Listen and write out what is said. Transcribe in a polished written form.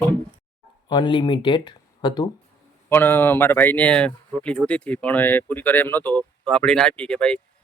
Unlimited હતું. પણ મારા ભાઈને રોટલી જોતી હતી, પણ એ પૂરી કરે એમ નહોતો, તો આપણે એને આપી કે ભાઈ.